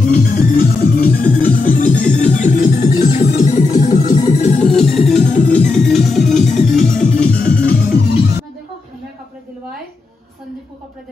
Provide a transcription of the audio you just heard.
देखो हमें कपड़े दिलवाए, संदीप को कपड़े।